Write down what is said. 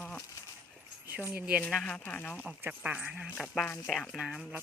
ช่วงเย็นๆนะคะ พาน้องออกจากป่านะคะกลับบ้านไปอาบน้ำแล้ว